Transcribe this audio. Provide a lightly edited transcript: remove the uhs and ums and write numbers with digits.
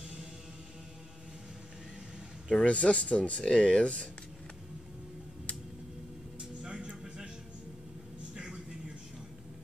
The resistance is Sound your positions. Stay within earshot.